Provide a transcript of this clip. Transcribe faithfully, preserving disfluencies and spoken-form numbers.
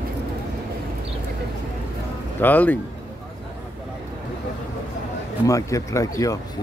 Darling. Market aqui, ó.